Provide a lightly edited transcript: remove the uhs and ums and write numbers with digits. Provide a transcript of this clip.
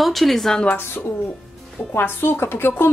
Estou utilizando o com açúcar porque eu